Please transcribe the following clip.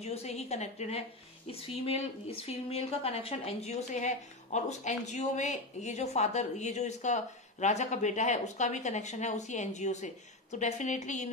से ही कनेक्टेड है। इस फीमेल का कनेक्शन एनजीओ से है और उस एनजीओ में ये जो फादर, ये जो इसका राजा का बेटा है, उसका भी कनेक्शन है उसी एनजीओ से। तो डेफिनेटली।